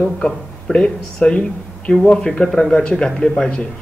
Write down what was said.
कपडे सैल किंवा फिकट रंगाचे घातले पाहिजे.